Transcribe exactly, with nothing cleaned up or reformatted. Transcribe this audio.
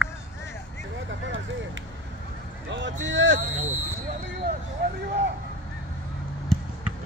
No, Alcides.